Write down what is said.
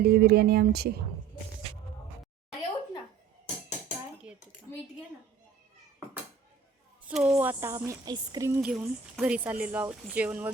बिर्याणी आमची. सो आता आम्ही आईस्क्रीम घेऊन घरी चाललेलो आहोत. जेवण.